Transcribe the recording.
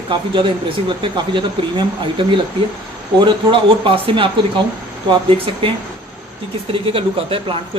काफ़ी ज़्यादा इंप्रेसिव लगता है, काफ़ी ज़्यादा प्रीमियम आइटम ये लगती है। और थोड़ा और पास से मैं आपको दिखाऊं तो आप देख सकते हैं कि किस तरीके का लुक आता है प्लांट को।